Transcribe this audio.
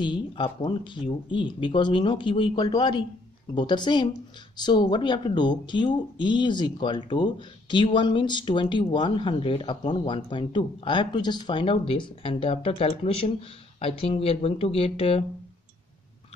Upon QE, because we know QE equal to RE, both are same. So what we have to do, QE is equal to Q1 means 2100 upon 1.2. I have to just find out this, and after calculation I think we are going to get